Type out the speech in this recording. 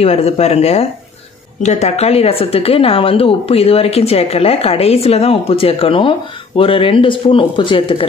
வருது பாருங்க. இந்த தக்காளி ரசத்துக்கு நான் வந்து உப்பு இது வரைக்கும் சேர்க்கலை, கடைசியில் தான் உப்பு சேர்க்கணும். ஒரு 2 ஸ்பூன் உப்பு சேர்த்துக்கிறேன்.